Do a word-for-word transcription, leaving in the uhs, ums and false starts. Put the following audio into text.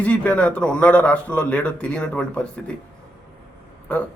DGP అనే అతను ఉన్నాడో రాష్ట్రంలో లేడో తెలియనటువంటి పరిస్థితి. ఆ?